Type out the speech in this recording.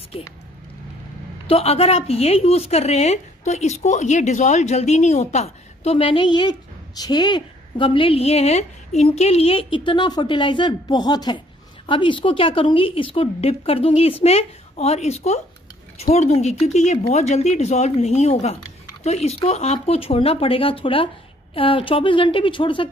के। तो अगर आप ये यूज़ कर रहे हैं तो इसको ये डिज़ोल्व जल्दी नहीं होता। तो मैंने ये 6 गमले लिए हैं, इनके लिए इतना फर्टिलाइज़र बहुत है। अब इसको क्या करूँगी, इसको डिप कर दूंगी इसमें और इसको छोड़ दूंगी, क्योंकि ये बहुत जल्दी डिज़ोल्व नहीं होगा। तो इसको आपको छोड़ना पड़ेगा थोड़ा, 24 घंटे भी छोड़ सकते।